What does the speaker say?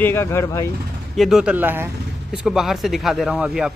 का घर भाई, ये दो तल्ला है, इसको बाहर से दिखा दे रहा हूँ अभी आप।